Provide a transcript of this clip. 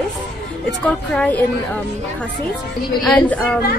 It's called Krai in Khasi, and